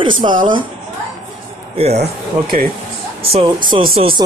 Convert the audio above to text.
Pretty smiling. Yeah. Okay. So.